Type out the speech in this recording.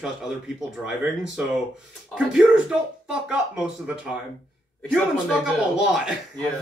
Trust other people driving, so computers don't fuck up most of the time. Humans Except when they fuck up a do. lot. Yeah.